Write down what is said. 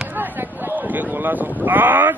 ¡Qué golazo! ¡Ah!